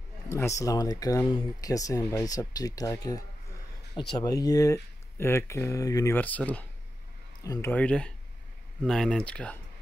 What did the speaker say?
अस्सलाम वालेकुम, कैसे हैं भाई? सब ठीक ठाक है। अच्छा भाई, ये एक यूनिवर्सल एंड्रॉयड है 9 इंच का।